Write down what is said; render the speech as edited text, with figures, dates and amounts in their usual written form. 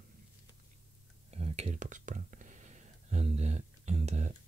Kailh Box Brown. And in the